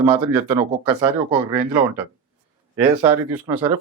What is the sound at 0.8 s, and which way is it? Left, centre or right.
Speech, centre.